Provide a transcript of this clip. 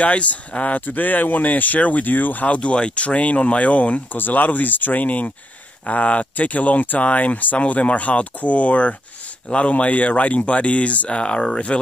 Guys, today I want to share with you how do I train on my own, because a lot of these training take a long time. Some of them are hardcore. A lot of my riding buddies are available.